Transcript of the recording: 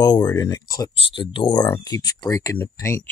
Forward and it clips the door and keeps breaking the paint.